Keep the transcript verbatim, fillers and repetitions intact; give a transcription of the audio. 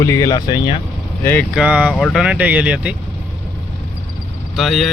ભૂલી ગયેલા છે અહીંયા. એક ઓલ્ટરનેટ ગયેલી હતી તો.